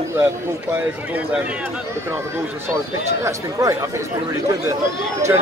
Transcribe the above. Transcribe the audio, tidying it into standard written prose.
Ball players and looking after balls on the side of the pitch. Yeah, it's been great. I think it's been really good. The